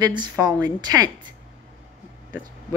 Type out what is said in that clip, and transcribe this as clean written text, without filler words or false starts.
David's fallen tent. That's